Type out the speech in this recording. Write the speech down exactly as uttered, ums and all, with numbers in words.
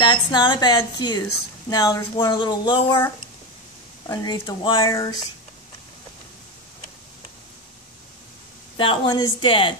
That's not a bad fuse. Now there's one a little lower underneath the wires. That one is dead.